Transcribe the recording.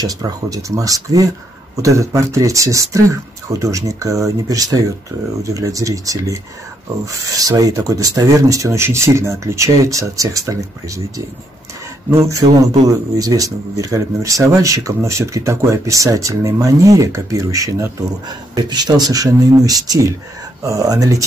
Сейчас проходит в Москве. Вот этот портрет сестры художника не перестает удивлять зрителей. В своей такой достоверности он очень сильно отличается от всех остальных произведений. Ну, Филонов был известным великолепным рисовальщиком, но все-таки такой описательной манере, копирующей натуру, предпочитал совершенно иной стиль, аналитический.